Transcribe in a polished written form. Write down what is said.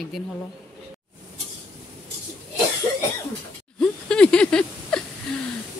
একদিন হলো।